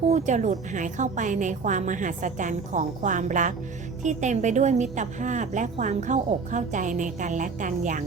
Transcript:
คู่จะหลุดหายเข้าไปในความมหัศจรรย์ของความรัก ที่เต็มไปด้วยมิตรภาพและความเข้าอกเข้าใจในกันและกันอย่าง